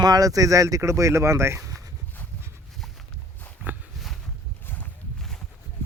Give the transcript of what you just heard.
माळच आहे, जाईल तिकडं बैल बांधाय.